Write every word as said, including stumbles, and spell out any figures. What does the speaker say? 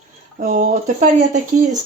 О, тепер я такі.